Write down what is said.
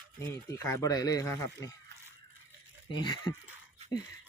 นี่ที่ขาดบ่ได้เลยนะครับ นี่ นี่